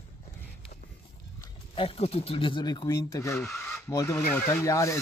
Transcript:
Ecco tutto il dietro le quinte che molte volte devo tagliare.